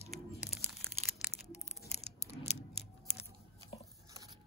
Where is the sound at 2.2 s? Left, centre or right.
Left.